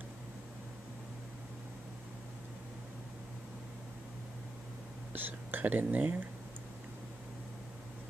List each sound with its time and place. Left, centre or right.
5.1 s speech: right